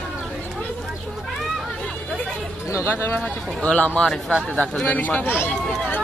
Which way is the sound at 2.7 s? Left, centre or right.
Left.